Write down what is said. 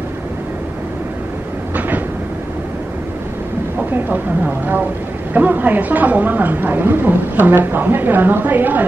OK，好，褪後啊。咁係啊，傷口冇乜問題，咁同尋日講一樣咯，即係因為。